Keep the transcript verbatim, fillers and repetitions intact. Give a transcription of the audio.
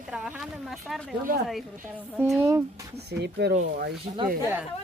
Trabajando más tarde vamos a disfrutar un rato. Sí. Sí, pero ahí sí que...